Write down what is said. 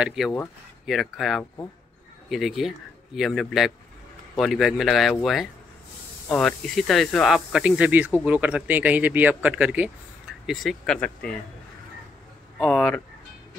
किया हुआ ये रखा है आपको। ये देखिए, ये हमने black poly bag में लगाया हुआ है। और इसी तरह से आप कटिंग से भी इसको ग्रो कर सकते हैं, कहीं से भी आप कट करके इससे कर सकते हैं। और।